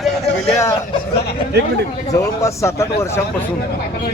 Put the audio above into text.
गेल्या एक मिनिट, जवळपास 7-8 वर्षांपासून.